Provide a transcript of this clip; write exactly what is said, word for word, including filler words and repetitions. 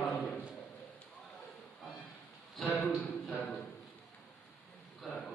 Sadhguru, Sadhguru.